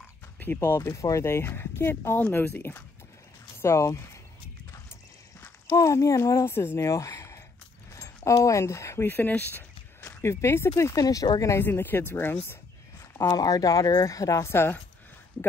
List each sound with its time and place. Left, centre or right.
0.6 s speech: left
3.5 s speech: left
5.8 s speech: left
6.8 s a sound: left
7.9 s speech: left
9.0 s a sound: left
10.2 s speech: left
11.1 s speech: left
11.7 s speech: left
13.4 s speech: left
14.5 s speech: left